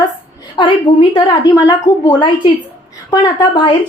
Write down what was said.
अरे भूमी तर आधी मला खूप बोलायचीच, पण आता बाहेर.